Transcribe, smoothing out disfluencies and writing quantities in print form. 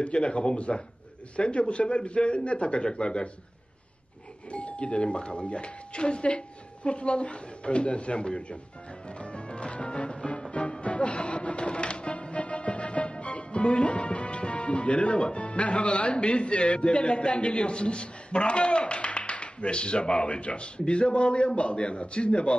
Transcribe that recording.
Gene kapımıza. Sence bu sefer bize ne takacaklar dersin? Gidelim bakalım, gel. Çöz de kurtulalım. Önden sen buyur canım. Buyurun. Gene ne var? Merhabalar, biz Devletten geliyorsunuz. Bravo! Ve size bağlayacağız. Bize bağlayan bağlayan. Siz ne bağlayan?